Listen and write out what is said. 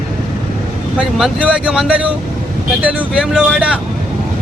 మరి మంత్రివర్గం అందరూ పెద్దలు వేములవాడ.